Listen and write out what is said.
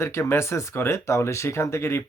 Message করে, তাহলে সেখান থেকে।